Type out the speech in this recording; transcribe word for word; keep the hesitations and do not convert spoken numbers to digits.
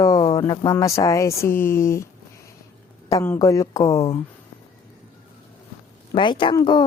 Nagmamasahe si Tanggol ko. Bye, Tanggol.